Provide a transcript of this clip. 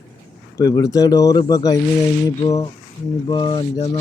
ഇപ്പോൾ ഇവിടുത്തെ ഡോറ് ഇപ്പോൾ കഴിഞ്ഞിപ്പോൾ ഇനിയിപ്പോൾ അഞ്ചാം.